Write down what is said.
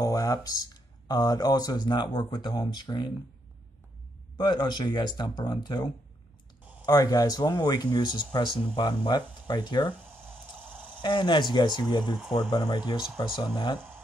All apps. It also does not work with the home screen. But I'll show you guys Templerun too. Alright guys, so one more we can do is just press in the bottom left right here. And as you guys see, we have the record button right here, so press on that.